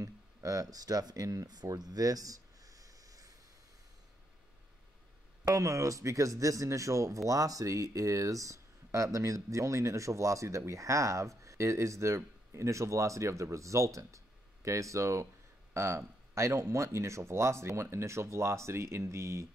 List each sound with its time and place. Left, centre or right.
0.0 s speech: right
5.5 s speech: right